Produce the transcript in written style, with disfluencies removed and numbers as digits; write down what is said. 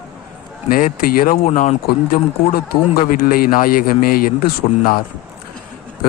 நேற்று இரவு நான் கொஞ்சம் கூட தூங்கவில்லை நாயகமே என்று சொன்னார்.